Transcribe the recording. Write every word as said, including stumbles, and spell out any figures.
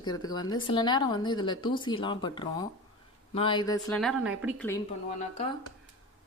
வைக்கிறதுக்கு வந்து சில நேரம் வந்து இதில் தூசிலாம் பட்டுரும். நான் இதை சில நேரம் நான் எப்படி க்ளீன் பண்ணுவேன்னாக்கா.